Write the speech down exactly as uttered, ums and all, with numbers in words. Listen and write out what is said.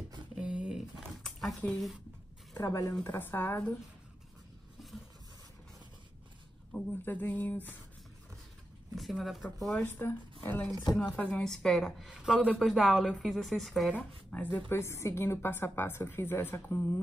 E aqui trabalhando traçado, alguns desenhos em cima da proposta. Ela ensinou a fazer uma esfera. Logo depois da aula eu fiz essa esfera, mas depois, seguindo passo a passo, eu fiz essa com